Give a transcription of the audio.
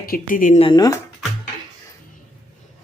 ಇಟ್ಟಿದ್ದೀನಿ ನಾನು.